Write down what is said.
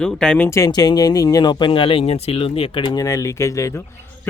Timing chain change అయింది. Engine open కాలే, engine seal ఉంది. ఎక్కడ engine oil leakage లేదు.